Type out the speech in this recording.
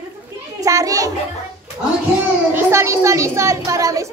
Chari. Okay. Isol, isol, isol para may.